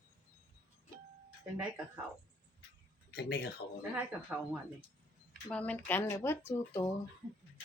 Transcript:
จังได้กับเขา จังได้กับเขา จังได้กับเขางวดนี้ บ่แม่นกันไว้เบิดสู่โต